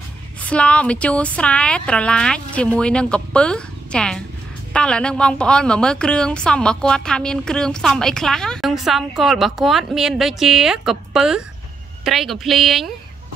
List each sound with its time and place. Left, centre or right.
0.4 s a woman's voice: centre